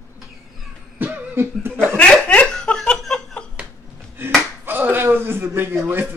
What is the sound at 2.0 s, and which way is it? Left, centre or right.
Laughter, centre.